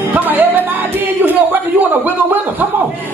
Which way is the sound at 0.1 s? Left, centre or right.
Right.